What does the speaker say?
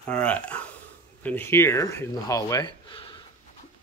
All right, and here in the hallway,